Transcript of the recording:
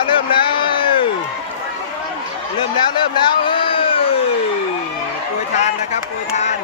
เริ่มแล้ว เริ่มแล้ว เริ่มแล้ว โปรยทานนะครับ โปรยทาน